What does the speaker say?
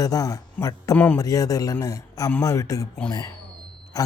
தான் மட்டமாக மரியாதை இல்லைன்னு அம்மா வீட்டுக்கு போனேன்.